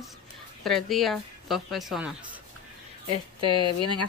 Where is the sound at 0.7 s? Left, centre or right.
Centre.